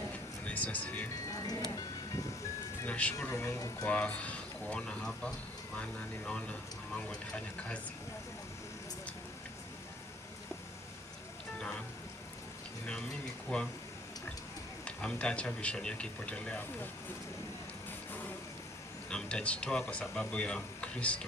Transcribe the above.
Bwana Yesu asifiwe. Nashukuru Mungu kwa kuona hapa, maana ninaona mamangu alifanya kazi na ninaamini kuwa hamtaacha vision yake ipotelee hapo, na mtajitoa kwa sababu ya Kristo.